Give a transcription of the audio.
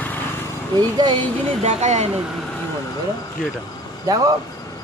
এই জিনিস দেখা যায় না জীবনে, বলো। কি এটা? দেখো।